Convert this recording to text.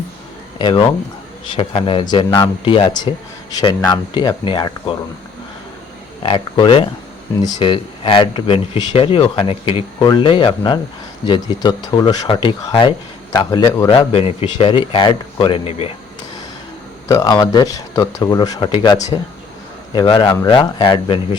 এবং সেখানে যে নামটি আছে সেই নামটি আপনি অ্যাড করুন। অ্যাড করে নিচে অ্যাড বেনিফিশিয়ারি ওখানে ক্লিক করলেই আপনার যদি তথ্যগুলো সঠিক হয় তাহলে ওরা বেনিফিশিয়ারি অ্যাড করে নেবে। তো আমাদের তথ্যগুলো সঠিক আছে। এবার আমরা অ্যাড বেনিফিশিয়ারি।